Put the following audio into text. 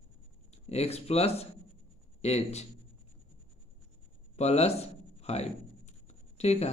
X plus h plus 5, ठीक है।